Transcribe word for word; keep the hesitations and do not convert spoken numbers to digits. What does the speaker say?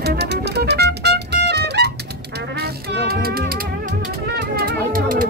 You know, baby, I thought I